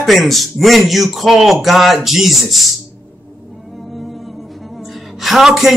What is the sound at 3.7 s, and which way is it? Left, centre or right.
Music, centre.